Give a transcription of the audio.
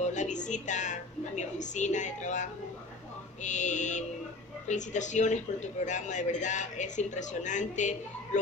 La visita a mi oficina de trabajo. Felicitaciones por tu programa, de verdad es impresionante.